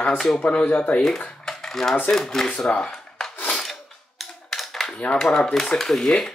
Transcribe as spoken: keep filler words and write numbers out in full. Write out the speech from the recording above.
यहाँ से ओपन हो जाता है एक, यहाँ से दूसरा। यहाँ पर आप देख सकते हो ये।